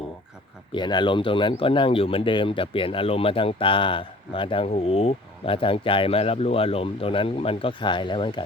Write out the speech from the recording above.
ครับครับ เปลี่ยนอารมณ์ตรงนั้นก็นั่งอยู่เหมือนเดิม แต่เปลี่ยนอารมณ์มาทางตา มาทางหู มาทางใจมารับรู้อารมณ์ ตรงนั้นมันก็คลายแล้วเหมือนกัน